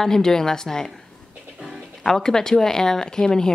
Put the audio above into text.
Found him doing last night. I woke up at 2 a.m., I came in here.